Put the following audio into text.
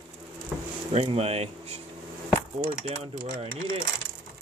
Bring my board down to where I need it.